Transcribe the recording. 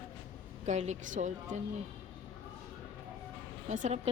Garlic salt yan eh. Masarap.